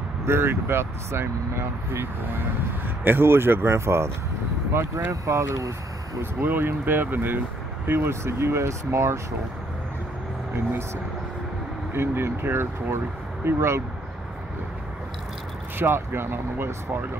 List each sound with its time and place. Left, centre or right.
0.2 s speech: right
4.7 s speech: right
6.4 s speech: right
11.9 s speech: right
15.8 s speech: right